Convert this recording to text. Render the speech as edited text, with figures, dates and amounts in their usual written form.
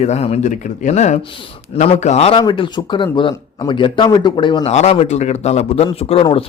அமைந்திருக்கிறது. ஏன்னா நமக்கு 6ஆம் வீட்டில் சுக்கிரன் புதன், நமக்கு 8ஆம் வீட்டுக்குடையவன் 6ஆம் வீட்டில் இருக்கிறதுனால புதன் சுக்கிரனோட.